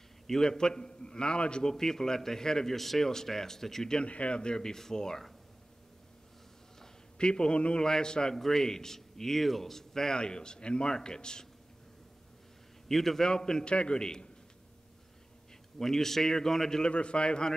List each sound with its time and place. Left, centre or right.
0.3 s a man's voice: centre
1.7 s a man's voice: centre
4.0 s a man's voice: left; by 5.2 s centre
7.2 s a man's voice: left
12.8 s a man's voice: centre
15.8 s a man's voice: centre
16.8 s a man's voice: left